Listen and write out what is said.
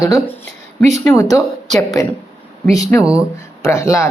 విష్ణువుతో చెప్పెను. విష్ణువు ప్రహ్లాద.